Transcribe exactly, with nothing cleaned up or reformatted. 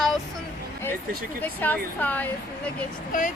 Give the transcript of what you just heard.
Olsun e, Evet, teşekkür zekası sayesinde geçti.